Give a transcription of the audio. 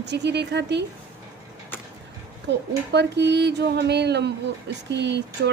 नीचे की रेखा थी तो ऊपर की जो हमें लंबो इसकी चौड़ाई।